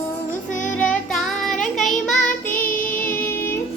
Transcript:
உசுர தார கைமாத்தி.